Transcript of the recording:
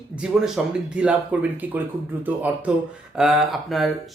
জীবনে সমৃদ্ধি লাভ করবেন কি করে, খুব দ্রুত অর্থ আপনার।